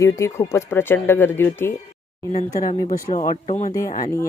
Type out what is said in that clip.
होती, खूपच प्रचंड गर्दी होती. नंतर आम्ही बसलो ऑटोमध्ये आणि.